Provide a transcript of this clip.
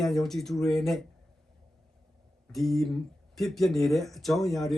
ယုံကြည်သူတွေနဲ့ ဒီဖြစ်ပျက်နေတဲ့အကြောင်းအရာတွေ။